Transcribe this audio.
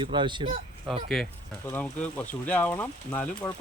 ഈ പ്രാവശ്യം. ഓക്കെ. അപ്പോൾ നമുക്ക് കുറച്ചുകൂടി ആവണം, എന്നാലും കുഴപ്പം.